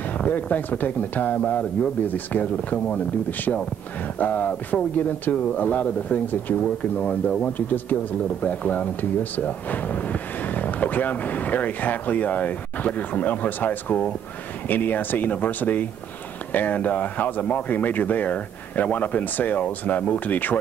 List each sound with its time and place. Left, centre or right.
0.2 s speech: left